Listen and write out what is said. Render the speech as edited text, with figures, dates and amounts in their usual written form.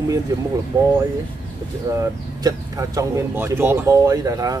មានជាមុខរបរអីចិត្តថាចង់មានជាមុខរបរអីដែលថា?